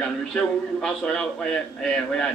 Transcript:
No hwɛ wo asɔre a ɔyɛ.